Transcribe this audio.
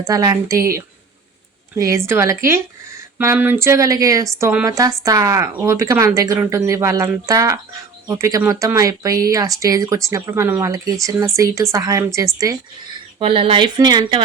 అలాంటి ఏజ్డ్ వాళ్ళకి మనం నుంచోగలిగే స్తోమత, ఓపిక మన దగ్గర ఉంటుంది. వాళ్ళంతా ఓపిక మొత్తం అయిపోయి ఆ స్టేజ్కి వచ్చినప్పుడు మనం వాళ్ళకి చిన్న సీటు సహాయం చేస్తే వాళ్ళ లైఫ్ని అంటే.